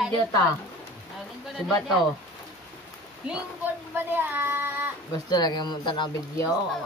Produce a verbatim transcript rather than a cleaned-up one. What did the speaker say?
Video ta. Si Bato. Lingkod ba niya? Gusto lang mo tanaw video.